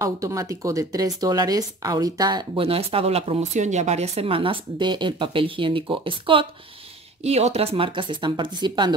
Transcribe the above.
automático de $3. Ahorita, bueno, ha estado la promoción ya varias semanas del papel higiénico Scott y otras marcas están participando.